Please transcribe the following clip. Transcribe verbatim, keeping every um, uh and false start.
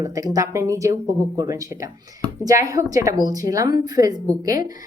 কিন্তু আপনি নিজে উপভোগ করবেন সেটা। যাই হোক, যেটা বলছিলাম, ফেসবুকে।